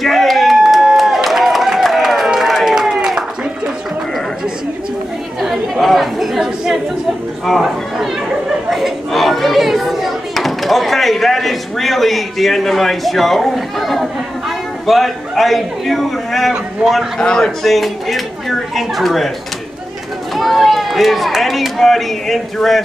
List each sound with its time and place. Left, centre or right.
0.0 s a sound: centre
5.4 s chatter: centre
6.4 s chatter: centre
7.5 s speech: centre
17.2 s speech: centre
17.6 s speech: centre
20.3 s speech: centre